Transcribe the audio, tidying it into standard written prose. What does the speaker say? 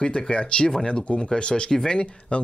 Escrita criativa, né, do Como que as Histórias que Vêm.